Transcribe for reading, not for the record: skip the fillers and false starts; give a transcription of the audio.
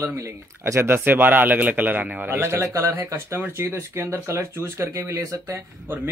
Colour मिलेंगे। अच्छा, 10 से 12 अलग अलग कलर आने वाले हैं। अलग अलग कलर है। कस्टमर चाहिए तो इसके अंदर कलर चूज करके भी ले सकते हैं और।